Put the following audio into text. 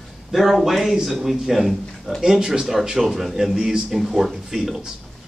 There are ways that we can interest our children in these important fields.